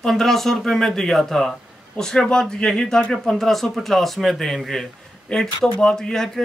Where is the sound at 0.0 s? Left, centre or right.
Centre.